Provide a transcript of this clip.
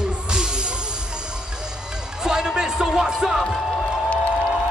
Final Mr. What's up?